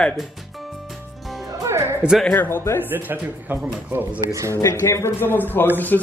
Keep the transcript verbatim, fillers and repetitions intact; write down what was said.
Sure. Is it here? Hold this. Did tattoo come from my clothes? I guess it came from someone's clothes. It's just